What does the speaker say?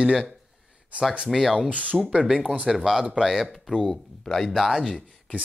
Sax 61 super bem conservado para a idade que